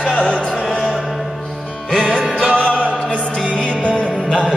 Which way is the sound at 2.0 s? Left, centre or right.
Centre.